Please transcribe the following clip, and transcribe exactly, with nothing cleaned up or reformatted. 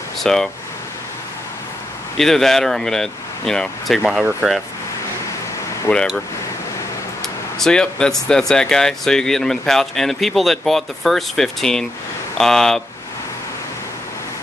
So either that or I'm gonna, you know, take my hovercraft, whatever. So yep, that's that's that guy. So you get him in the pouch. And the people that bought the first fifteen, uh,